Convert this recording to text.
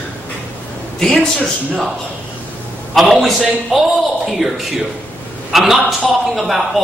The answer is no. I'm only saying all P or Q. I'm not talking about